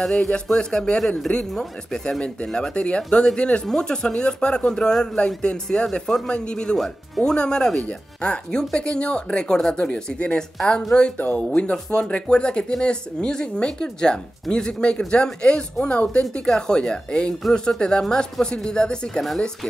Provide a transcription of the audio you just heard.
De ellas puedes cambiar el ritmo, especialmente en la batería, donde tienes muchos sonidos para controlar la intensidad de forma individual. Una maravilla. Ah, y un pequeño recordatorio, si tienes Android o Windows Phone, recuerda que tienes Music Maker Jam. Music Maker Jam es una auténtica joya e incluso te da más posibilidades y canales que